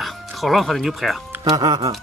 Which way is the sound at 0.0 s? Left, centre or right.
Centre.